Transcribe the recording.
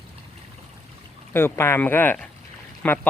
เออปลามันก็ มาต